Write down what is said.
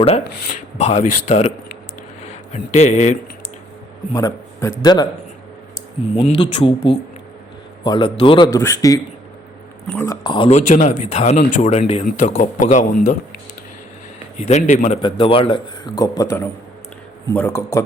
కూడా భావిస్తారు. అంటే మన పెద్దల ముందు చూపు, వాళ్ళ దూరదృష్టి, వాళ్ళ ఆలోచన విధానం చూడండి ఎంత గొప్పగా ఉందో. ఇదండి మన పెద్దవాళ్ళ గొప్పతనం. మరొక కొత్త.